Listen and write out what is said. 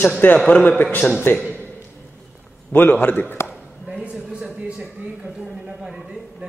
शक्त्या परमपेक्षन्ते. बोलो हार्दिक. नहि सतु सती शक्ति कर्तुमन्येन पार्यते.